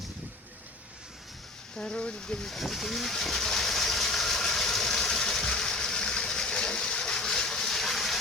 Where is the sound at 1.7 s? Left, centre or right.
Centre.